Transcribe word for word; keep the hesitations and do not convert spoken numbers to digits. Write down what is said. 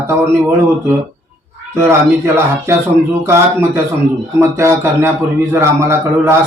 हातावर निवळ होतं, तर आम्ही त्याला हत्या समजू का आत्महत्या समजू? आत्महत्या करण्यापूर्वी जर आम्हाला कळवलं.